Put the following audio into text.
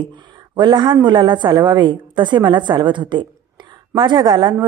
व लहान मुलाला चालवावे तसे मला चालवत होते. माझ्या गालांवर.